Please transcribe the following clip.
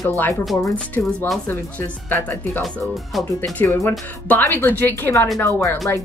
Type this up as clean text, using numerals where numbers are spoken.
A live performance too as well, so it's just that I think also helped with it too. And when Bobby legit came out of nowhere, like